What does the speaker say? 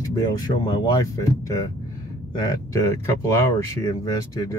To be able to show my wife that couple hours she invested.